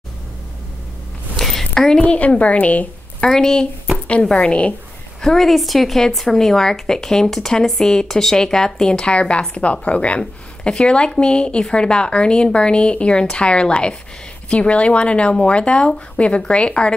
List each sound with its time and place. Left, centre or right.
1.3 s a sound: centre
2.1 s speech: left
3.3 s a woman's voice: centre
5.2 s a woman's voice: centre; by 16.9 s left